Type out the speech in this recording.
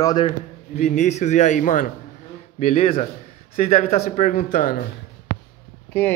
Brother Vinícius, e aí, mano? Beleza? Vocês devem estar se perguntando, quem é